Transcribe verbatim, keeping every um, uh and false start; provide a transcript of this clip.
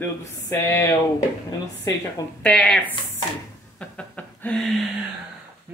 Deus do céu, eu não sei o que acontece.